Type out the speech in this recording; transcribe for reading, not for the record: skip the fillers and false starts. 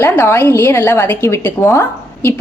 அந்த ஆயிலேயே நல்லா வதக்கி விட்டுக்குவோம். இப்போ